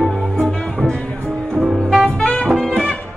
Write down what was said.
(no speech)